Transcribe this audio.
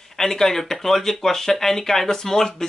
any kind of technology question, any kind of small